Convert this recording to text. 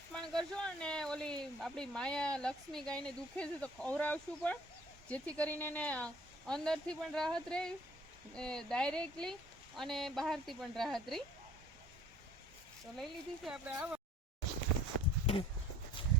પણ કરજો અને ઓલી આપણી માયા લક્ષ્મી ગાયને દુખે છે તો ખવડાવશું પણ, જેથી કરીને એને અંદરથી પણ રાહત રહે ડાયરેક્ટલી અને બહારથી પણ રાહત રહી. તો લઈ લીધી છે આપણે આ.